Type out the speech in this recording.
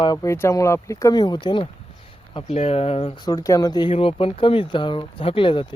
याच्यामुळं आपली कमी होते ना, आपल्या सुडक्यानं ते हिरवं पण कमी झाकल्या जाते.